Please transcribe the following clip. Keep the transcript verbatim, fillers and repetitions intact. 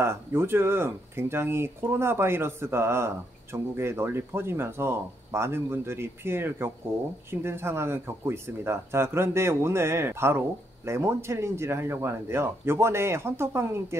요즘 굉장히 코로나 바이러스가 전국에 널리 퍼지면서 많은 분들이 피해를 겪고 힘든 상황을 겪고 있습니다. 자, 그런데 오늘 바로 레몬 챌린지를 하려고 하는데요. 요번에 헌터빵님께